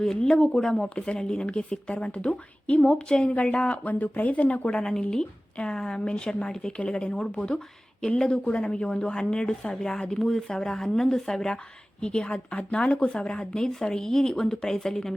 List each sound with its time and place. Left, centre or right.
0.0 s a woman's voice: centre